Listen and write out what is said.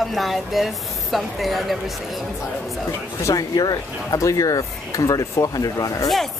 I'm not. That's something I've never seen. So. Chrishon, I believe you're a converted 400 runner. Right? Yes.